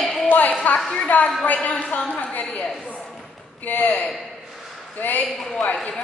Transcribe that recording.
Boy. Talk to your dog right now and tell him how good he is. Good. Good boy. Give him.